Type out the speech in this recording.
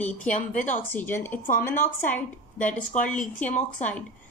Lithium with oxygen, it forms an oxide that is called lithium oxide.